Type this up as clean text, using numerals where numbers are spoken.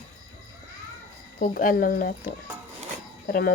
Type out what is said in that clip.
Pugan lang nato para.